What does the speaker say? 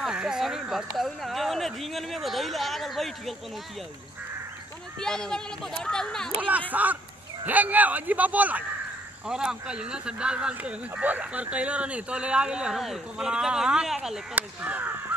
भरता ना। जौने झींगन में एगो धइल आगल बैठ गेल पनौतिया होइए। पनौतिया के बगल को धरता हूं ना। बोला सर हेंगे अजीबा बोला। और हमका हिंगा से डाल डाल के बोला। पर कैले रहनी तो ले आ गेले हरम को तोर जगह हिये आगल पनौतिया।